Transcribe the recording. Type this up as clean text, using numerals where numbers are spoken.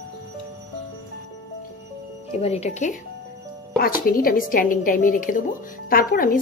এবার এটাকে 5 মিনিট আমি স্ট্যান্ডিং টাইমে রেখে দেবো, তারপর আমি